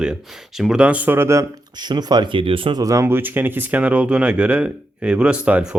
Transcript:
Şimdi buradan sonra da şunu fark ediyorsunuz. O zaman bu üçgen ikizkenar olduğuna göre burası da alfa.